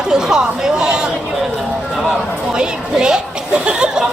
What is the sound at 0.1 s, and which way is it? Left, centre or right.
Chatter, centre.